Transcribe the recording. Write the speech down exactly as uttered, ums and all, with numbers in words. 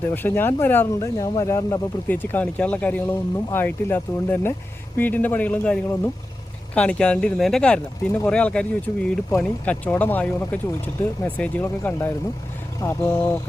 പക്ഷേ ഞാൻ വരാറുണ്ട് ഞാൻ വരാറുണ്ട്. അപ്പോൾ പ്രത്യേകിച്ച് കാണിക്കാനുള്ള കാര്യങ്ങളൊന്നും ആയിട്ടില്ലാത്തതുകൊണ്ട് തന്നെ വീടിന്റെ പണികളും കാര്യങ്ങളൊന്നും കാണിക്കാണ്ടിരുന്നതിന്റെ കാരണം. പിന്നെ കുറേ ആൾക്കാർ ചോദിച്ചു, വീട് പണി കച്ചവടമായോ എന്നൊക്കെ ചോദിച്ചിട്ട് മെസ്സേജുകളൊക്കെ കണ്ടായിരുന്നു. അപ്പോൾ.